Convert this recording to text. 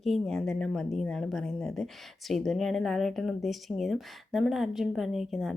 ഞാൻ തന്നെ മതി എന്നാണ് പറയുന്നത്. ശ്രീതുവിനെയാണ് ലാലേട്ടൻ ഉദ്ദേശിച്ചെങ്കിലും നമ്മുടെ അർജുൻ പറഞ്ഞിരിക്കുന്നത്.